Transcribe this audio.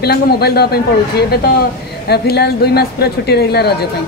ପିଲାଙ୍କୁ ମୋବାଇଲ ଦେବା ପାଇଁ ପଡ଼ୁଛି। ଏବେ ତ ଫିଲହାଲ 2 ମାସ ପୁରା ଛୁଟି ରହିଗଲା ରଜ ପାଇଁ।